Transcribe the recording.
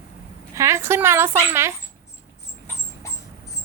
ฮะ ขึ้นมาแล้วซนไหม?